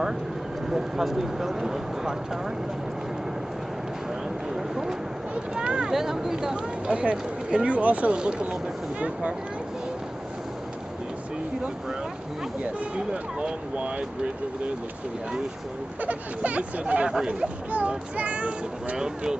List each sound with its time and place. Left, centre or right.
0.7 s speech: centre
4.6 s a sound: centre
5.3 s speech: right
5.9 s speech: centre
6.9 s speech: right
8.2 s speech: right
12.9 s speech: right
16.0 s speech: right
17.1 s speech: right
17.6 s speech: right
18.9 s speech: centre